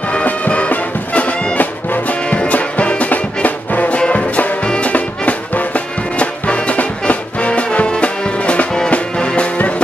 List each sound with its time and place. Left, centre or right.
0.2 s music: left
8.4 s music: left